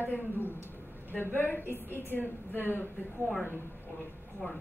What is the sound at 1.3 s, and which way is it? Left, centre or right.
A woman's voice, left.